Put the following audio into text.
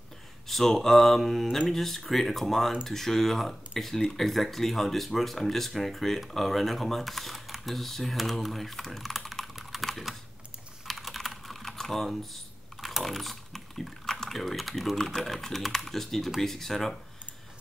So let me just create a command to show you how exactly how this works. I'm just going to create a random command. Let's just say hello my friend. Okay. Const yeah, wait, you don't need that actually. You just need the basic setup.